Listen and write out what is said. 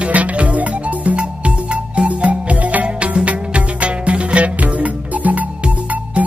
(no speech)